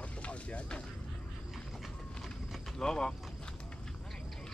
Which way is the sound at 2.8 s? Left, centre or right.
Left.